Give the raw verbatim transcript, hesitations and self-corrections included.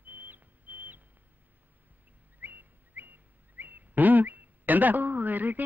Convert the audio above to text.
എന്താ? ഓ, വെറുതെ.